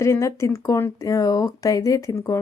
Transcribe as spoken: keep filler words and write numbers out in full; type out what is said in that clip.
ಅದರಿಂದ ತಿಂದ್ಕೊಂಡು ಹೋಗ್ತಾಯಿದ್ದೆ, ತಿಂದ್ಕೊಂಡು.